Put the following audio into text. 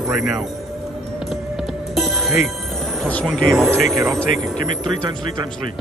Right now. Hey, plus one game. I'll take it. I'll take it. Give me 3 times 3 times 3.